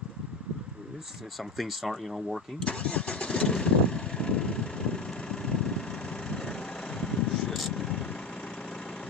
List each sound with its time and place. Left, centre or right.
1.6 s speech: centre
2.6 s vehicle: left
7.0 s a sound: centre
7.7 s vehicle: centre